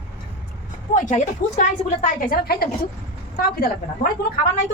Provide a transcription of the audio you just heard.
কই খাই, এত ফুচকা আইছে বলে তাই খাইছে, আর খাইতাম কিছু তাও খিদে লাগবে না। ঘরে কোনো খাবার নাই তো।